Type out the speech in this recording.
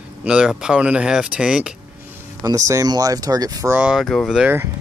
Another pound and a half tank on the same LiveTarget frog over there.